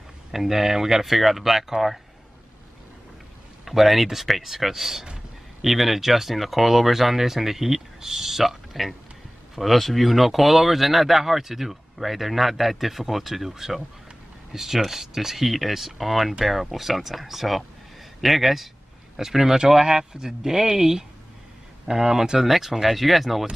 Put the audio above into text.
And then we got to figure out the black car. But I need the space because even adjusting the coilovers on this and the heat suck. And for those of you who know coilovers, they're not that hard to do, right? They're not that difficult to do. So it's just this heat is unbearable sometimes. So yeah, guys, that's pretty much all I have for today. Until the next one, guys, you guys know what to